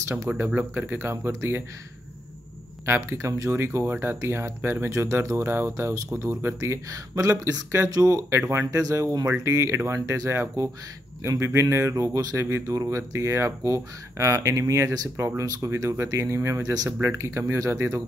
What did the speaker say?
System को develop करके काम करती है। आपकी कमजोरी को हटाती है, हाथ पैर में जो दर्द हो रहा होता है उसको दूर करती है। मतलब इसका जो एडवांटेज है वो मल्टी एडवांटेज है, आपको विभिन्न रोगों से भी दूर करती है, आपको एनीमिया जैसे प्रॉब्लम्स को भी दूर करती है। एनीमिया में जैसे ब्लड की कमी हो जाती है तो।